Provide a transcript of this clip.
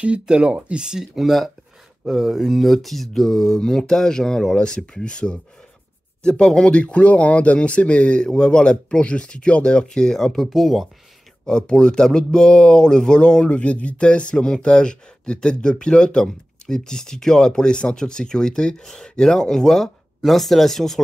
Kit. Alors ici, on a une notice de montage, hein. Alors là, c'est plus, il n'y a pas vraiment des couleurs, hein, d'annoncer, mais on va voir la planche de stickers d'ailleurs qui est un peu pauvre pour le tableau de bord, le volant, le levier de vitesse, le montage des têtes de pilote, les petits stickers là pour les ceintures de sécurité. Et là, on voit l'installation sur